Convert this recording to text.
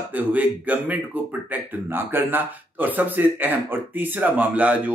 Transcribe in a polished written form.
हुए गवर्नमेंट को प्रोटेक्ट ना करना। और सबसे अहम और तीसरा मामला जो